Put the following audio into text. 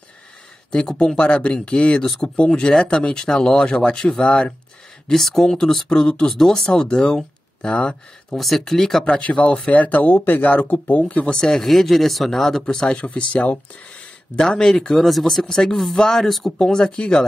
Tem cupom para brinquedos, cupom diretamente na loja ao ativar, desconto nos produtos do Saldão, tá? Então você clica para ativar a oferta ou pegar o cupom que você é redirecionado para o site oficial da Americanas e você consegue vários cupons aqui, galera.